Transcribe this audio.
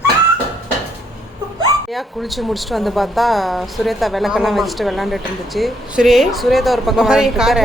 குளிச்சு முடிச்சுட்டு வந்து பார்த்தா சுரேதா விளக்கெல்லாம் வச்சுட்டு விளாண்டுட்டு இருந்துச்சு. சுரேதா ஒரு பக்கம் விளையாண்டுட்டு.